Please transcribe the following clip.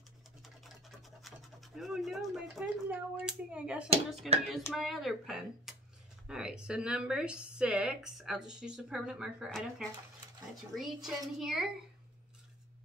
Oh no, my pen's not working. I guess I'm just gonna use my other pen. All right, so number 6, I'll just use the permanent marker, I don't care. Let's reach in here.